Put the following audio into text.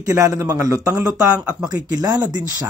Kilala ng mga lutang-lutang at makikilala din siya.